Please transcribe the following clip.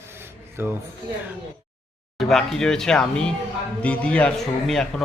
তো বাকি রয়েছে আমি, দিদি আর সৌমি এখনো।